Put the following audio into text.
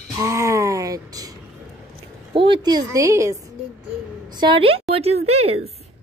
Hat. What is this? Sorry, what is this?